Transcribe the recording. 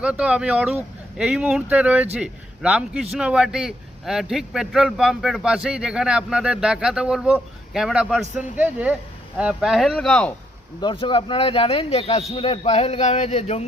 স্বাগত। আমি অরূপ, এই মুহূর্তে রয়েছি রামকৃষ্ণবাটি ঠিক পেট্রোল পাম্পের পাশেই, যেখানে আপনাদের দেখাতে বলবো ক্যামেরা পার্সনকে যে পেহেলগাঁও। দর্শক আপনারা জানেন যে কাশ্মীরের পেহেলগাঁওয়ে যে জঙ্গি